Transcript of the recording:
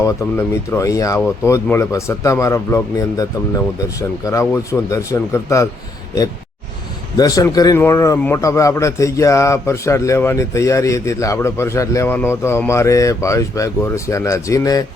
તમને મિત્રો અહીંયા આવો તો જ મળે, પણ છતાં મારા બ્લોગની અંદર તમને હું દર્શન કરાવું છું. દર્શન કરતા એક દર્શન કરીને મોટાભાઈ આપણે થઈ ગયા, પ્રસાદ લેવાની તૈયારી હતી, એટલે આપણે પ્રસાદ લેવાનો હતો અમારે ભાવેશભાઈ ગોરસિયાના જીને.